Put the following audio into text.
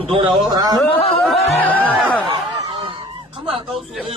ધોળા ખમા કહું છું.